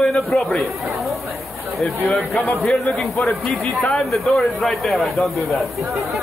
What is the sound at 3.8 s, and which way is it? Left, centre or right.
Speech, centre.